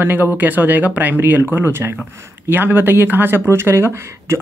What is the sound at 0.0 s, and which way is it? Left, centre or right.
Speech, right.